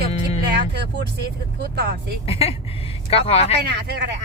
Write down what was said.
จบคลิปแล้วเธอพูดซิเธอพูดต่อสิ ก็ขอให้ เอาไปหนาเธอก็ได้.